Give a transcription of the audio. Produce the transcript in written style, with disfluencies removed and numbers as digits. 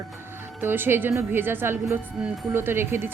তো সেই জন্য ভেজা চালগুলো কুলোতে রেখে দিচ্ছি।